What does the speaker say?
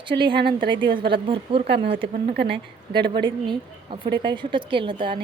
Actually ह्यानंतर दिवसभरात भरपूर कामे होते, पण का नाही गडबडीत मी पुढे काही शूटच केलं नव्हतं. आणि.